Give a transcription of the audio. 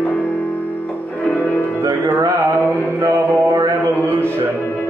The ground of our evolution.